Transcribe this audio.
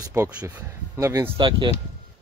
Pokrzyw. No więc takie.